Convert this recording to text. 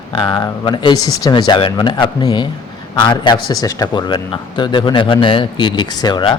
মানে এই সিস্টেমে যাবেন, মানে আপনি আর অ্যাপসে চেষ্টা করবেন না। তো দেখুন এখানে কি লিখছে ওরা।